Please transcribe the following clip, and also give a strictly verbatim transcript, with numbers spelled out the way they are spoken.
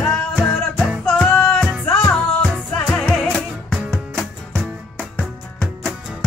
But before it's all the same.